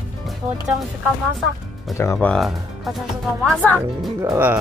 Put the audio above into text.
Pocong suka masak. Pocong apa? Pocong suka masak. Enggak lah.